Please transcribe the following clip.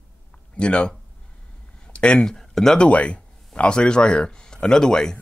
You know? And another way, I'll say this right here. Another way.